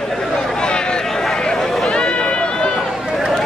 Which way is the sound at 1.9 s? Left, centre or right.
Left.